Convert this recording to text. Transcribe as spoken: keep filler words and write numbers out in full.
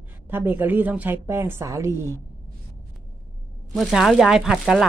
ถ้าเบเกอรี่ต้องใช้แป้งสาลี เมื่อเช้ายายผัดกะหล่ำ